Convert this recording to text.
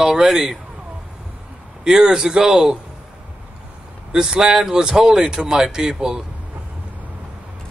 Already, years ago, this land was holy to my people.